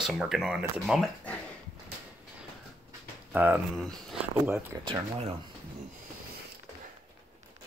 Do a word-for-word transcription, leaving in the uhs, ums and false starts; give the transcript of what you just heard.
I'm working on at the moment. Um, oh, I've got to turn the light on.